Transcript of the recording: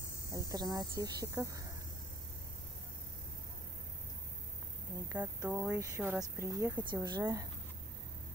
Альтернативщиков. И готова еще раз приехать и уже.